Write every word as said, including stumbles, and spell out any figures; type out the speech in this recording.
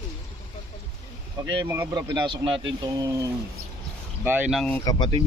Okay mga bro, pinasok natin tong bahay ng kapatid.